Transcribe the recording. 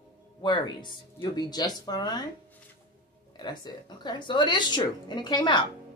worries. You'll be just fine. And I said, okay, so it is true. And it came out.